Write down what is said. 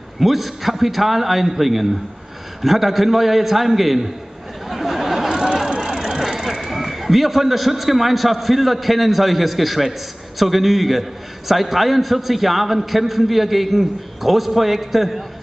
Muss Kapital einbringen. Na, da können wir ja jetzt heimgehen. Wir von der Schutzgemeinschaft Filder kennen solches Geschwätz zur Genüge. Seit 43 Jahren kämpfen wir gegen Großprojekte.